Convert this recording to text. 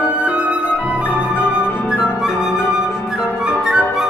(no speech)